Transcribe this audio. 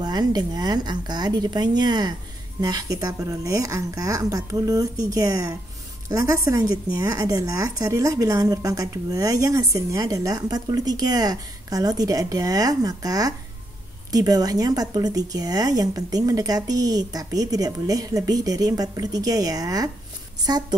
Dengan angka di depannya. Nah, kita peroleh angka 43. Langkah selanjutnya adalah carilah bilangan berpangkat 2 yang hasilnya adalah 43. Kalau tidak ada, maka di bawahnya 43, yang penting mendekati, tapi tidak boleh lebih dari 43 ya. 1.